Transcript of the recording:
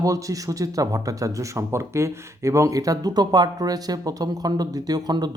বলছি সুচিত্রা ভট্টাচার্য সম্পর্কে, এবং এটা দুটো পার্ট রয়েছে, প্রথম খণ্ড, দ্বিতীয় খণ্ড।